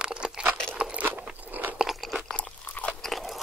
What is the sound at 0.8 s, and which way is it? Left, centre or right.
Crunch, right.